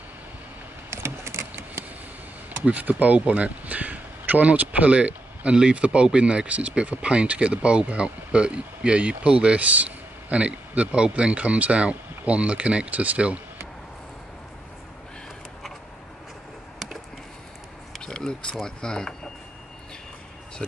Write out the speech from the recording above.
With the bulb on it. Try not to pull it and leave the bulb in there because it's a bit of a pain to get the bulb out, but you pull this and the bulb then comes out on the connector still. So it looks like that. So